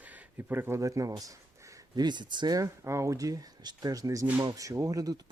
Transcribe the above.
І перекладати на вас. Дивіться, це Audi, теж не знімав ще огляду.